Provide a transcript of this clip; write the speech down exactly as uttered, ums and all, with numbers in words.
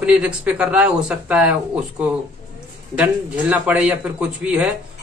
अपनी रिस्क पे कर रहा है, हो सकता है उसको दंड झेलना पड़े या फिर कुछ भी है।